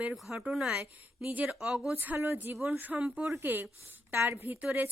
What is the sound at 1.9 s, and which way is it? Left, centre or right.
Speech, right.